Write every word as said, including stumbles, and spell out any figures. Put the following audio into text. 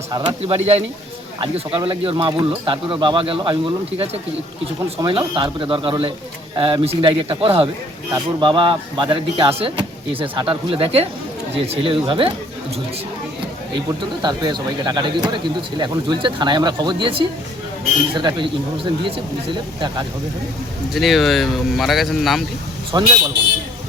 সারা রাত্রি বাড়ি যায়নি। আজকে সকালবেলা গিয়ে ওর মা বললো, তারপর ওর বাবা গেল। আমি বললাম ঠিক আছে, কিছু- কিছুক্ষণ সময় নাও, তারপরে দরকার হলে মিসিং ডায়েরি একটা করা হবে। তারপর বাবা বাজারের দিকে আসে, এসে শাটার খুলে দেখে যে ছেলে ওইভাবে ঝুলছে। এই পর্যন্ত। তারপরে সবাইকে ডাকাডাকি করে, কিন্তু ছেলে এখন ঝুলছে। থানায় আমরা খবর দিয়েছি, পুলিশের কাছে ইনফরমেশন দিয়েছি, পুলিশ এলে যা কাজ হবে হবে। যিনি আহ, মারা গেছেন নাম কি? সঞ্জয় বলবন্ত।